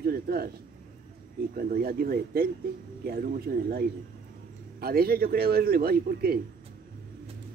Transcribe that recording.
Detrás. Y cuando ya dijo detente, quedaron mucho en el aire. A veces yo creo eso, le voy a decir por qué.